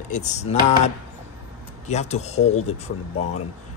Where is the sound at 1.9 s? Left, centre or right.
Centre.